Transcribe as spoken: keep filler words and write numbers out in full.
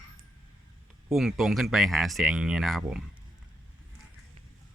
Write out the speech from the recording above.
พุ่งตรงขึ้นไปหาแสงอย่างเงี้ยนะครับผม